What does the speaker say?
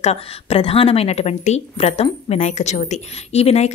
ప్రధానమైనటువంటి వ్రతం వినాయక చవితి. ఈ వినాయక